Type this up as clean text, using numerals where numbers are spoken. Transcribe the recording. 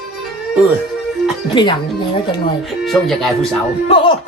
เออ เป็นหยัง ไงแล้วจังหน่อย ส่งจากไกลผู้สาว โอ้โห